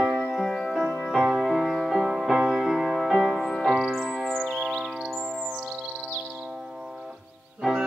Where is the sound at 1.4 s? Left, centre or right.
Centre.